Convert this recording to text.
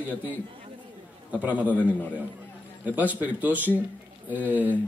Γιατί τα πράγματα δεν είναι ωραία. Εν πάση περιπτώσει,